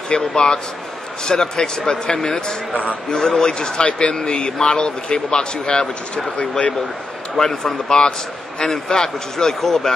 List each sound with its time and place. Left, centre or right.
0.1 s a man's voice: left
2.7 s speech: left
3.1 s a man's voice: centre
3.8 s a man's voice: left
7.3 s a man's voice: centre
8.5 s a man's voice: centre